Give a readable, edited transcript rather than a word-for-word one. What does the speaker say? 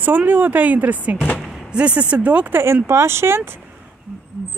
Only what I interesting. This is a doctor and patient.